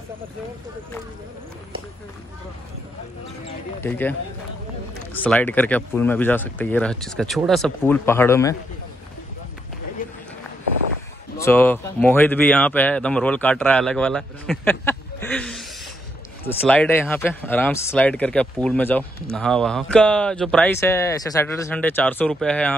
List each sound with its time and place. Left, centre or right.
3.8 s speech: centre
5.1 s speech: centre
10.0 s run: left
11.3 s speech: centre